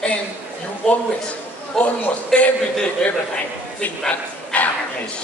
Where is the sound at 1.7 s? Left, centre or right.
Centre.